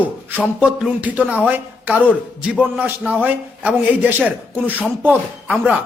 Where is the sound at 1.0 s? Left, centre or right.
Right.